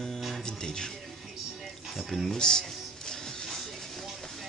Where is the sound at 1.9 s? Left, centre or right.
Centre.